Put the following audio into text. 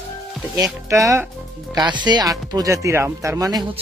তো একটা গাছে 8 প্রজাতির আম, তার মানে হচ্ছে।